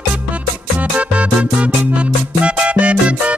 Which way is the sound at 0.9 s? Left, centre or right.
Right.